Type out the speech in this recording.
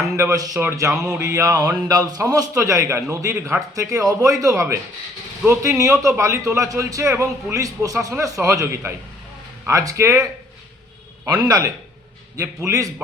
পাণ্ডবেশ্বর, জামুরিয়া, অন্ডাল সমস্ত জায়গায় নদীর ঘাট থেকে অবৈধভাবে প্রতিনিয়ত বালি তোলা চলছে এবং পুলিশ প্রশাসনের সহযোগিতায়। আজকে অন্ডালে যে পুলিশ